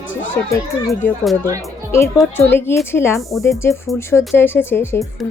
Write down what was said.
সেটা একটু ভিডিও করে দে। এরপর চলে গিয়েছিলাম ওদের যে ফুলশয্যা এসেছে সেই ফুল।